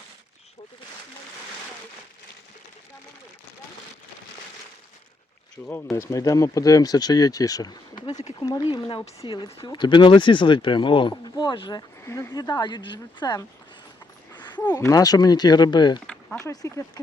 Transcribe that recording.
Що ти таке комарі? Йдемо вниз, йдемо? Чого вниз? Ми йдемо подивимося, чи є ті ще. Дивись, які комарі мене обсіли всю. Тобі на лиці сидить прямо. О, О, Боже, не з'їдають живцем. Фу. Нащо мені ті гриби? А що скільки.